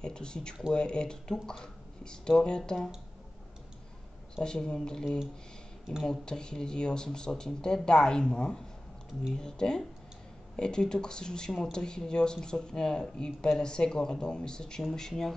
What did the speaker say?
Ето всичко е ето тук, в историята. Сега ще видим дали има от 3800-те. Да, има, както виждате. Ето и тук всъщност има от 3850 горе-долу. Мисля, че имаше някакъв.